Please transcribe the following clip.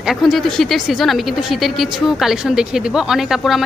এখন যেহেতু শীতের সিজন, আমি কিন্তু শীতের কিছু কালেকশন দেখিয়ে দিব। অনেক কাপড়।